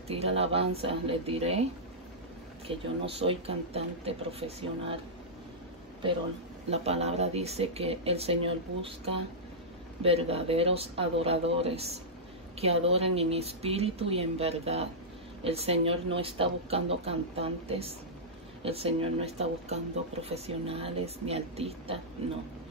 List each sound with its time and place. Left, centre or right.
0.1 s speech: right
2.7 s speech: right
6.7 s speech: right
10.0 s speech: right